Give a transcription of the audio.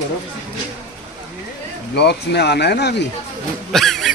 Blogs में आना है ना अभी।